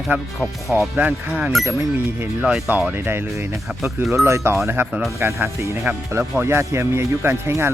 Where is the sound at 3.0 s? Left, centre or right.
Right.